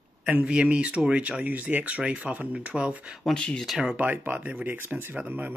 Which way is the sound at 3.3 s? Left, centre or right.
Centre.